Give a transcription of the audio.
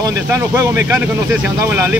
Donde están los juegos mecánicos, no sé si han andado en la Lima.